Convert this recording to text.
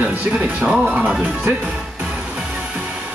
시그니처 하나, 둘, 셋.